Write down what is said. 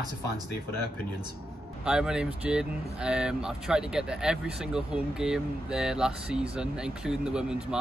Asked the fans today for their opinions. Hi, my name's Jaden. I've tried to get to every single home game there last season, including the women's match.